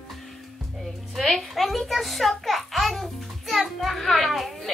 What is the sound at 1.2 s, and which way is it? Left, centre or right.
A child's voice, centre.